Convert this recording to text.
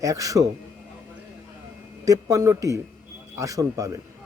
153টি আসন পাবেন।